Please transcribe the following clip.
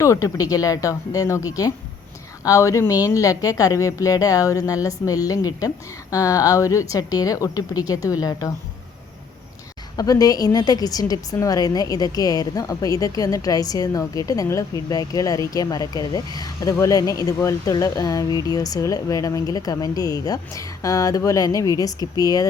ഒട്ടിപ്പിടിക്കില്ല കേട്ടോ. ഇതേ നോക്കിക്കേ, ആ ഒരു മീനിലൊക്കെ കറിവേപ്പിലയുടെ ആ ഒരു നല്ല സ്മെല്ലും കിട്ടും. ആ ഒരു ചട്ടിയിൽ ഒട്ടിപ്പിടിക്കത്തുമില്ല കേട്ടോ. അപ്പം ദേ ഇന്നത്തെ കിച്ചൺ ടിപ്സ് എന്ന് പറയുന്നത് ഇതൊക്കെയായിരുന്നു. അപ്പോൾ ഇതൊക്കെ ഒന്ന് ട്രൈ ചെയ്ത് നോക്കിയിട്ട് നിങ്ങൾ ഫീഡ്ബാക്കുകൾ അറിയിക്കാൻ മറക്കരുത്. അതുപോലെ തന്നെ ഇതുപോലത്തുള്ള വീഡിയോസുകൾ വേണമെങ്കിൽ കമൻറ്റ് ചെയ്യുക. അതുപോലെ തന്നെ വീഡിയോ സ്കിപ്പ് ചെയ്യാതെ.